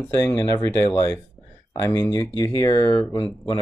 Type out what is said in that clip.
Thing in everyday life. I mean, you hear when.